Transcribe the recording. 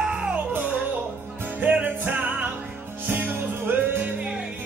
Oh, anytime she goes away.